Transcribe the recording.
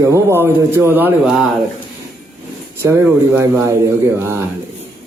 မဟုတ်ပါဘူးကျွန်တော်ကြော်သွားလို့ပါတဲ့ရှမ်းမေဘုဒီမိုင်းမိုင်းတဲ့ဟုတ်ကဲ့ပါတဲ့။